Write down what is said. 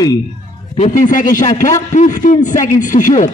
15-second shot clock, 15 seconds to shoot.